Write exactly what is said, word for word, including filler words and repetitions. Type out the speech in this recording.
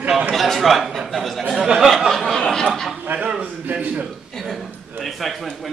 Oh, well, that's right. That, that was actually. I thought it was intentional. And in fact, when, when